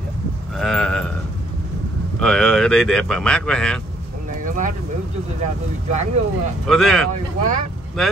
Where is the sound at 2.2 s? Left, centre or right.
Centre.